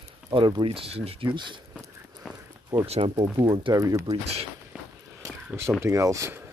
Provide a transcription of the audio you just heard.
Other breeds is introduced. For example, Bull and Terrier breeds or something else.